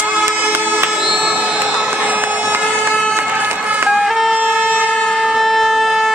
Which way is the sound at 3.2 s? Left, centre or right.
Right.